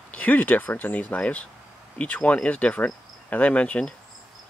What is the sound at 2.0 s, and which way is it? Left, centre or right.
Cricket, left.